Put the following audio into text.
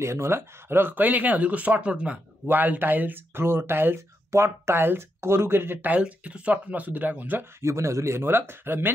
हेर्नु होला। र कहिलेकाहीँ हजुरको shirt नोटमा wall tiles, floor tiles, pot tiles, corrugated tiles यस्तो सर्ट नोटमा सोधिरहेको हुन्छ, यो पनि हजुरले हेर्नु होला। र मेन।